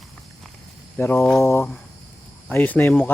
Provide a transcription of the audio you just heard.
Pero ayos na yung mukha.